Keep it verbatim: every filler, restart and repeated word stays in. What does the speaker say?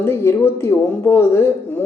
வந்து இருபத்தி ஒம்பது.